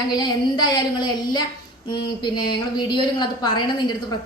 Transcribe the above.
കഴിഞ്ഞാൽ എന്തായാലും നിങ്ങൾ എല്ലാ പിന്നെ ഞങ്ങൾ വീഡിയോയിൽ നിങ്ങളത് പറയണമെന്ന് എന്റെ അടുത്ത്.